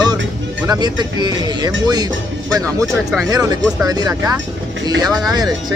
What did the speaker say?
Un ambiente que es muy bueno, a muchos extranjeros les gusta venir acá y ya van a ver.